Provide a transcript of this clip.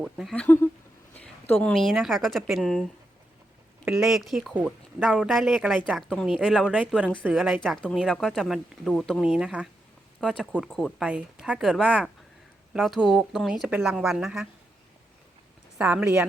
ดนะคะ ตรงนี้นะคะก็จะเป็นเลขที่ขูด เราได้เลขอะไรจากตรงนี้ เอ้ยเราได้ตัวหนังสืออะไรจากตรงนี้เราก็จะมาดูตรงนี้นะคะ ก็จะขูดขูดไป ถ้าเกิดว่าเราถูกตรงนี้จะเป็นรางวัลนะคะ3 เหรียญ